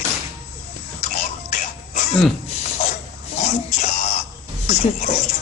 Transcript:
ថ្មរន្ទះអូអស្ចារ្យខ្ញុំរក។